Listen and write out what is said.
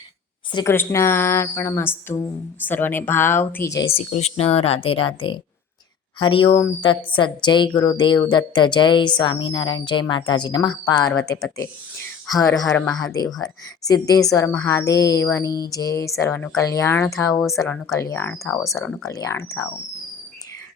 શ્રી કૃષ્ણાર્પણમસ્તુ. સર્વને ભાવથી જય શ્રી કૃષ્ણ, રાધે રાધે. હરિઓમ તત્સત. જય ગુરુદેવ દત્ત, જય સ્વામિનારાયણ, જય માતાજી. નમઃ પાર્વતી પતે, હર હર મહાદેવ હર. સિદ્ધેશ્વર મહાદેવની જય. સર્વનું કલ્યાણ થાઓ, સર્વનું કલ્યાણ થાઓ, સર્વનું કલ્યાણ થાઓ.